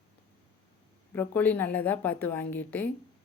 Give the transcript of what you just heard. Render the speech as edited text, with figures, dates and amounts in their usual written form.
Broccoli நல்லதாக பார்த்து வாங்கிட்டு.